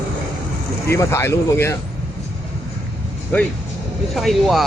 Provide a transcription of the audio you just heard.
เมื่อกี้มาถ่ายรูปตรงเนี้ย เฮ้ย ไม่ใช่นี่หว่า